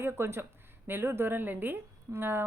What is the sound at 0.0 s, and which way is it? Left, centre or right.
A woman's voice, right.